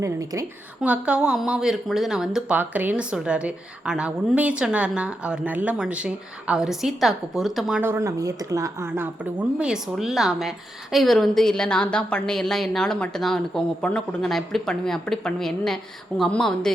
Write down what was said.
நினைக்கிறேன். உங்கள் அக்காவும் அம்மாவும் இருக்கும் பொழுது நான் வந்து பார்க்குறேன்னு சொல்கிறாரு. ஆனால் உண்மையை சொன்னார்னா அவர் நல்ல மனுஷன், அவர் சீதாவுக்கு பொருத்தமானவரும் நம்ம ஏற்றுக்கலாம். ஆனால் அப்படி உண்மையை சொல்லாமல் இவர் வந்து இல்லை நான் தான் பண்ணேன், எல்லாம் என்னால் மட்டும்தான், எனக்கு உங்கள் பொண்ணை கொடுங்க, நான் எப்படி பண்ணுவேன் அப்படி பண்ணுவேன், என்ன உங்கள் அம்மா வந்து.